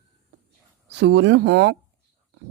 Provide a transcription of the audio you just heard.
06